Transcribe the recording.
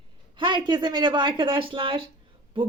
Herkese merhaba arkadaşlar.